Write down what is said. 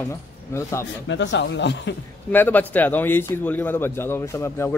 ना, मैं तो सांवला हूँ। मैं तो सांवला हूँ। मैं तो बचते आता हूँ यही चीज़ बोल के, मैं तो बच जाता हूँ हमेशा। मैं अपने आप को।